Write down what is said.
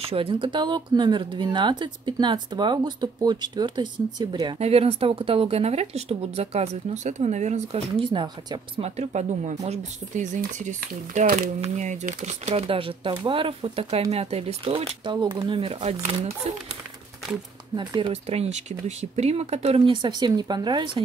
Еще один каталог, номер 12, с 15 августа по 4 сентября. Наверное, с того каталога я навряд ли что буду заказывать, но с этого, наверное, закажу. Не знаю, хотя посмотрю, подумаю. Может быть, что-то и заинтересует. Далее у меня идет распродажа товаров. Вот такая мятая листовочка. Каталогу номер 11. Тут на первой страничке духи Прима, которые мне совсем не понравились.